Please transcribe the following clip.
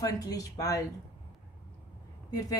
Hoffentlich bald. Wir